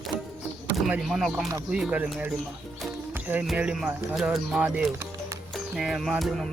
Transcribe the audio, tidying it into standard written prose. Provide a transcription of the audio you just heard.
તમારી મનોકામના પૂરી કરે મેલડીમાં. જય મેલડીમાં, હર હર મહાદેવ. ને મહાદેવનું.